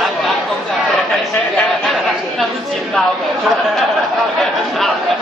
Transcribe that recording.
那是勤劳的。